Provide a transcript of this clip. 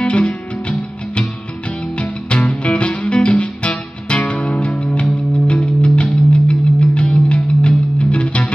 (no speech)